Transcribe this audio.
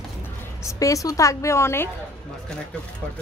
স্পেসও থাকবে অনেক। মাঝখানে একটা।